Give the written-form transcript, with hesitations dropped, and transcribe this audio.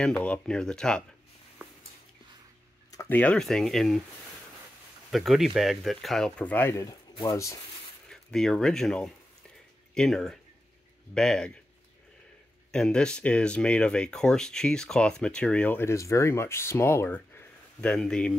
Handle up near the top. The other thing in the goodie bag that Kyle provided was the original inner bag. And this is made of a coarse cheesecloth material. It is very much smaller than the